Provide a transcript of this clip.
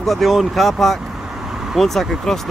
Got their own car park. Once I could cross the